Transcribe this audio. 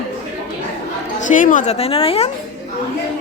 সেই মজা, তাই না রায়ান?